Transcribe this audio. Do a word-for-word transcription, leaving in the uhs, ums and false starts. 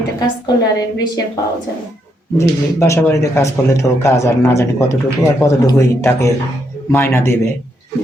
কাজ করলে আর এর বেশি আর পাওয়া যায় না। জি জি, বাসা বাড়িতে কাজ করলে তো কাজ আর না জানি কতটুকু আর কতটুকুই তাকে মাইনা দেবে।